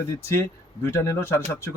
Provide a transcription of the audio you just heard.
দিচ্ছি, দুইটা নিলেও 750।